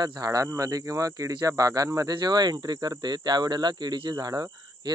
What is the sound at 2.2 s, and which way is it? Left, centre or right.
Speech, right.